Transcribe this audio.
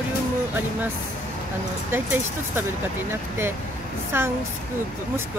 リュームあります。だいたい1つ食べる方いなくて、3スクープもしくは。